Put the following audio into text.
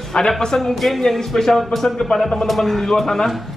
Ada pesan mungkin yang spesial pesan kepada teman-teman di luar sana?